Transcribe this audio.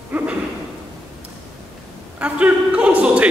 After consultation.